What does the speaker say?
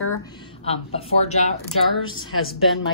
But 4 jars has been my